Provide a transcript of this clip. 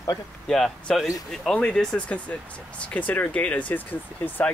Okay. Yeah. So only this is considered a gate as his side.